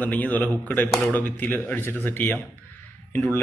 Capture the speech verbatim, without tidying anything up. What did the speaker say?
എന്നുണ്ടെങ്കിൽ ഇതുപോലെ ഹുക്ക് ടൈപ്പിൽ ഇവിടെ ഭിത്തിയിൽ അടിച്ചിട്ട് സെറ്റ് ചെയ്യാം. ഇതിന്റെ ഉള്ളിൽ.